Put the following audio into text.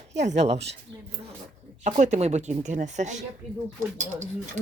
Я взяла вже. Не брала ключ. А коли ти мої ботинки несеш? А я піду.